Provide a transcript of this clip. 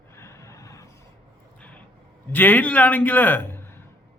ജയിലിലാണെങ്കിൽ.